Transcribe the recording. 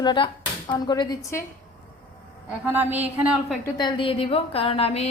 চুলাটা অন করে দিচ্ছি। এখন আমি এখানে অল্প একটু তেল দিয়ে দিব, কারণ আমি